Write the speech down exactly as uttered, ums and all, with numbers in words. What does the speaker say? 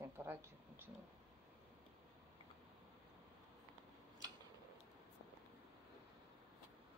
Paradinho, continua.